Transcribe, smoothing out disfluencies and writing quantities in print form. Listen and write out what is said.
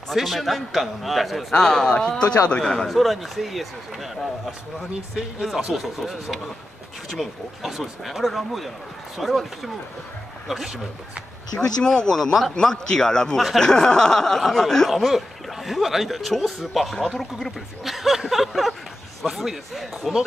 青春年間みたいなやつ。ああ、ヒットチャートみたいな感じ。空に Say Yes ですよね。あ、空に Say Yes。あ、そうそうそうそうそう。菊池桃子。あ、そうですね。あれラムーじゃなかった。あれは菊池桃子。あ、菊池桃子です。菊池桃子の末期がラブーだ。ラムーは何だよ、超スーパーハードロックグループですよ。すごいですね。この。